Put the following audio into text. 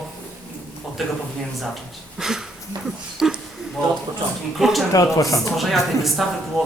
Od tego powinienem zacząć. Bo takim kluczem do stworzenia tej wystawy było